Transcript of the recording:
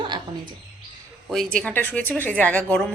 এখন এই যে ওই যেখানটা শুয়েছিল সেই জায়গা গরম।